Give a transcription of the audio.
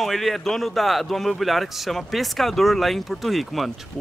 Ele é dono de uma imobiliária que se chama Pescador lá em Porto Rico, mano. Tipo,